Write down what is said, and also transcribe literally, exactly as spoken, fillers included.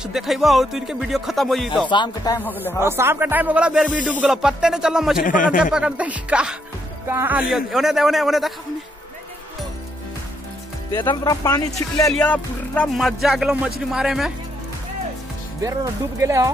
देखैबो तो इनके वीडियो खत्म हो जइतो। शाम के टाइम हो गेलै। और शाम के टाइम हो गेलो, बेर भी डूब गेलो, पत्ते नहीं चललो मछली पकड़ते पकड़ते का कहां लियो। ओने दे ओने ओने देखा ओने। ते इतना पूरा पानी छिटले लिया, पूरा मजा गेलो मछली मारे में। बेर डूब गेले हो।